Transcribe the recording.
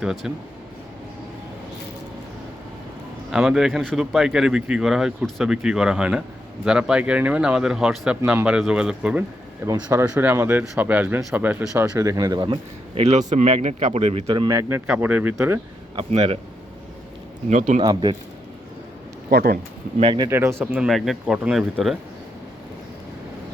পাচ্ছেন। আমাদের এখানে শুধু পাইকারি বিক্রি করা হয়, খুচরা বিক্রি করা হয় না। যারা পাইকারি নেবেন আমাদের হোয়াটসঅ্যাপ নাম্বারে যোগাযোগ করবেন এবং সরাসরি আমাদের শপে আসবেন। শপে আসলে সরাসরি দেখে নিতে পারবেন। এগুলো হচ্ছে ম্যাগনেট কাপড়ের ভিতরে, ম্যাগনেট কাপড়ের ভিতরে আপনার নতুন update cotton magnet. এটা হচ্ছে আপনার ম্যাগনেট কটনের ভিতরে।